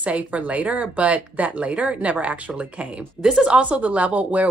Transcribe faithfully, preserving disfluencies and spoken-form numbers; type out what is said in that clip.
Save for later, but that later never actually came. This is also the level where